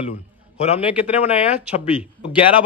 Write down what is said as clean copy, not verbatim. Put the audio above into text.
Balloon, और हमने कितने बनाए हैं? 26। तो 11।